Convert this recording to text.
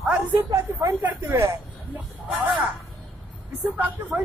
Receipt ಹಾಕಿ fine ಕಟ್ತೀವಿ. Receipt ಹಾಕಿ fine.